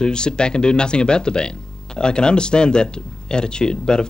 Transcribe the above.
To sit back and do nothing about the ban. I can understand that attitude, but of